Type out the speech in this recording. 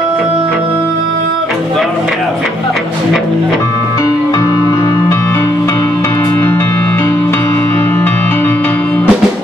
(no speech)